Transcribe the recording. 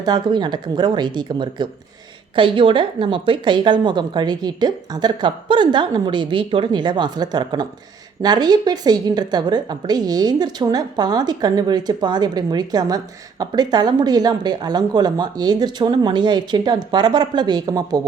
நல்லதாகவே நடக்குங்கிற ஒரு ஐதீகம் இருக்குது. கையோட நம்ம போய் கைகால் முகம் கழுகிட்டு அதற்கப்புறம் தான் நம்முடைய வீட்டோட நிலவாசலை திறக்கணும். நிறைய பேர் செய்கின்ற தவறு, அப்படியே ஏந்திரிச்சோன்னே பாதி கண்ணு விழிச்சு பாதி அப்படியே முழிக்காமல் அப்படியே தலைமுடியெல்லாம் அப்படியே அலங்கோலமாக ஏந்திரிச்சோன்னு மணியாயிடுச்சுன்ட்டு அந்த பரபரப்பில் வேகமாக போவோம்.